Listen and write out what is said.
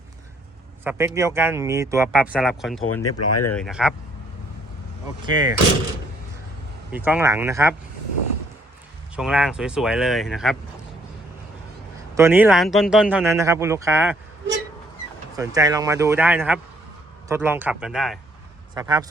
สเปคเดียวกันมีตัวปรับสลับ control เรียบร้อยเลยนะครับ โอเค มีกล้องหลังนะครับ ช่วงล่างสวยๆเลยนะครับ ตัวนี้ล้านต้นๆเท่านั้นนะครับคุณลูกค้า สนใจลองมาดูได้นะครับ ทดลองขับกันได้ สภาพ